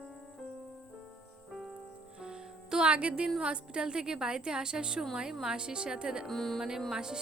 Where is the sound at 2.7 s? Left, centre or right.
Right.